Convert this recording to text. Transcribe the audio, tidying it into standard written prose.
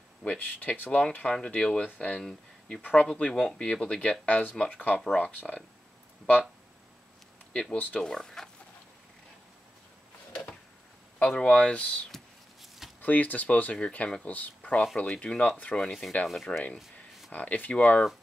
which takes a long time to deal with, and you probably won't be able to get as much copper oxide, but it will still work. Otherwise, please dispose of your chemicals properly. Do not throw anything down the drain. If you are